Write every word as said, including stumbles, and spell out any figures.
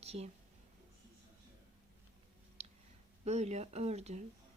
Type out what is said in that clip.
İki. Böyle ördüm.